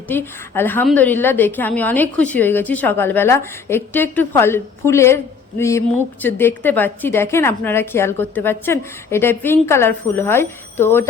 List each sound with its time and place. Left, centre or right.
0.1 s a woman's voice: centre